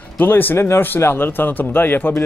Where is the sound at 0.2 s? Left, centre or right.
Left.